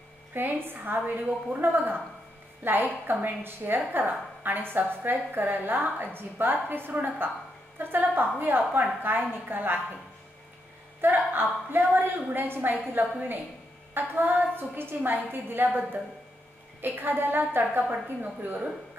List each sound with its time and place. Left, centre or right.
0.3 s speech: right
11.0 s speech: right